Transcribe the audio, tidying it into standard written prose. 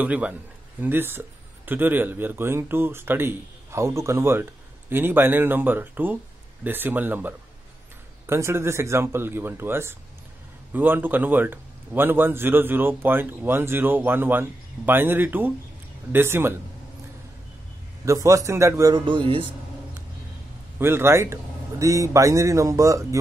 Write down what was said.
Everyone, in this tutorial we are going to study how to convert any binary number to decimal number. Consider this example given to us. We want to convert 1100.1011 binary to decimal. The first thing that we have to do is we'll write the binary number.